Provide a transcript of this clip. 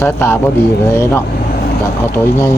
สายตาบ่ดีเลยเนาะ ก็เอาตัวใหญ่